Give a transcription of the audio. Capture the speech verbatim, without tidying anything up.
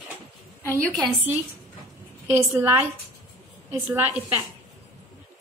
And you can see it's light, it's light effect.